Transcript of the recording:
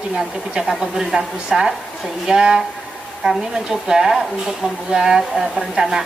Dengan kebijakan pemerintah pusat, sehingga kami mencoba untuk membuat perencanaan.